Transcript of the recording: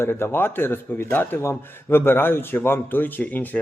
Передавати, розповідати вам, вибираючи вам той чи інший.